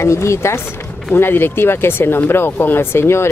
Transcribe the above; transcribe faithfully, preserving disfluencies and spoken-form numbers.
Canillitas, una directiva que se nombró con el señor.